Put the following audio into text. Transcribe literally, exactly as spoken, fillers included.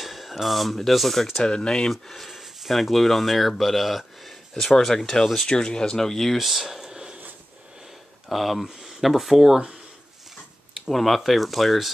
Um, it does look like it's had a name kind of glued on there, but uh, as far as I can tell, this jersey has no use. Um, number four, one of my favorite players.